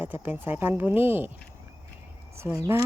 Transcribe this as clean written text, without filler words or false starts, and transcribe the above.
ก็จะเป็นสายพันธุ์บูนี่ สวยมา